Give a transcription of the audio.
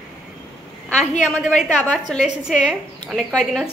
আহি আমাদের বাড়িতে আবার চলে এসেছে, অনেক কয়দিন।